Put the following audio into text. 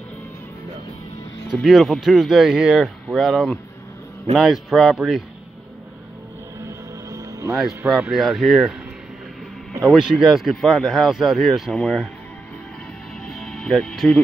It's a beautiful Tuesday here. We're out on nice property. Nice property out here. I wish you guys could find a house out here somewhere. Got two.